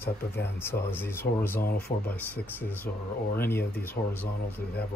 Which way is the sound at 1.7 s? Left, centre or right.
Left.